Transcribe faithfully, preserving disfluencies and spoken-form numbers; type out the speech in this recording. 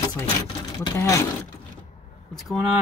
It's like, what the heck? What's going on?